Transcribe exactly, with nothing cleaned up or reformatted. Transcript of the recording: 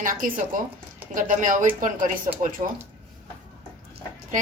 નાખી શકો, અગર તમે અવોઇડ પણ કરી શકો છો.